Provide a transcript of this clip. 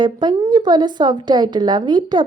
പഞ്ഞി പോലെ സോഫ്റ്റ് ആയിട്ടുള്ള വീറ്റ്.